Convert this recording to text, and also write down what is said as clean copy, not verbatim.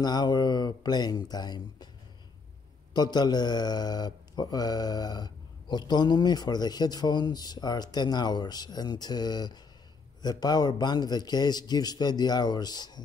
Hour playing time. Total autonomy for the headphones are 10 hours, and the power bank, the case, gives 20 hours.